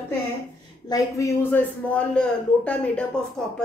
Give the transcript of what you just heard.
करते हैं, like we use a small lota made up of copper.